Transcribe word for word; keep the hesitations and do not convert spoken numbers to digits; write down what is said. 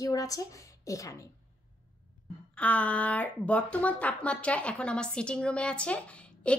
আছে এখানে। আর বর্তমান তাপমাত্রা এখন আমার সিটিং রুমে আছে।